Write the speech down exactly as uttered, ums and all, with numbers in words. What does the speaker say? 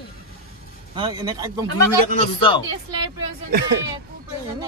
এনেকে একদম দুই কেনে দুটাও। D S L R প্ৰয়োজন নাই, একো প্ৰয়োজন নাই।